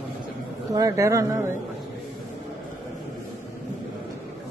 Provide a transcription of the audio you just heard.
थोड़ा डरो ना भाई।